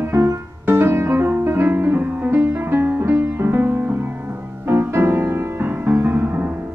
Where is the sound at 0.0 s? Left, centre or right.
Right.